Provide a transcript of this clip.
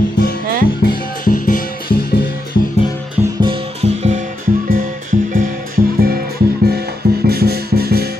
Hả?